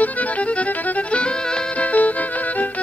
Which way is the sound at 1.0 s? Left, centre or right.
Left.